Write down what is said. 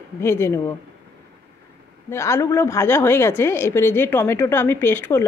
ভেজে নেব। আলুগুলো ভাজা হয়ে গেছে। এবারে যে টমেটোটা আমি পেস্ট করলাম।